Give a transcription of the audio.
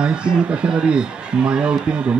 Em cima do Caxarari. Maiel tem o domínio.